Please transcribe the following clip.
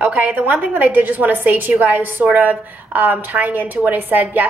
Okay, the one thing that I did just want to say to you guys, sort of tying into what I said